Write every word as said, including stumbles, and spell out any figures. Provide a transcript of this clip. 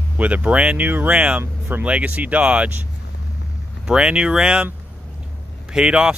With a brand new Ram from Legacy Dodge. Brand new Ram, paid off.